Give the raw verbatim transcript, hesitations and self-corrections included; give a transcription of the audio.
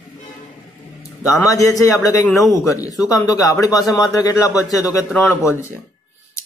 તો આમાં જે છે એ આપણે કંઈક નવું કરીએ. શું કામ? તો કે આપણી પાસે માત્ર કેટલા પદ છે? તો કે ત્રણ પદ છે.